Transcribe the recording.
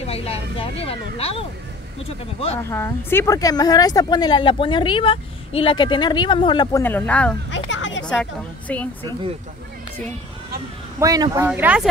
Y la de arriba, a los lados, mucho que mejor. Ajá. Sí, porque mejor esta la pone arriba y la que tiene arriba mejor la pone a los lados. Ahí está Javier. Exacto. Sí, sí. Sí. Bueno, pues gracias.